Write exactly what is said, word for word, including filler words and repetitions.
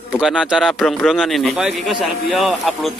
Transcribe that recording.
Bukan acara brong-brongan ini. Pokoknya iki Selvio upload.